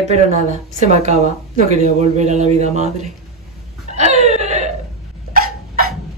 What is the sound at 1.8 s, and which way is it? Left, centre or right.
Speech, right.